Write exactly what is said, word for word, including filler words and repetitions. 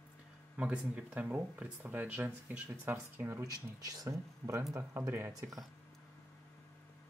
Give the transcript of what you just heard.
Магазин виптайм точка ру представляет женские швейцарские наручные часы бренда Адриатика.